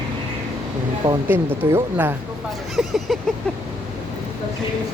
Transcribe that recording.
Yung fountain, natuyo na.